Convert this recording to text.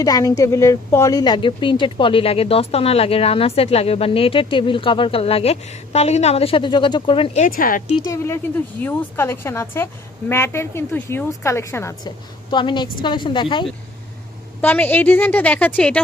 Dining টেবিলের পলি লাগে, printed পলি লাগে, দস্তানা লাগে, রানার সেট লাগে বা নেটের টেবিল কভার লাগে, তাহলে কিন্তু আমাদের সাথে যোগাযোগ করবেন। এছাড়া টি টেবিলের কিন্তু হিউজ কালেকশন আছে, ম্যাটের কিন্তু হিউজ কালেকশন আছে। তো আমি নেক্সট কালেকশন দেখাই। তো আমি এই ডিজাইনটা দেখাচ্ছি, এটা।